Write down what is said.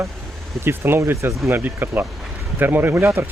який встановлюється на бік котла. Терморегулятор.